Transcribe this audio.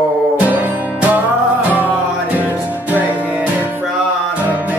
Her heart is breaking in front of me.